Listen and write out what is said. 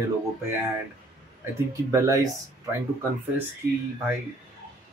लोगों पे। And I think कि Bella is trying to confess कि भाई।